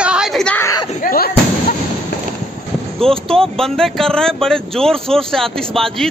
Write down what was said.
दोस्तों बंदे कर रहे हैं बड़े जोर शोर से आतिशबाजी।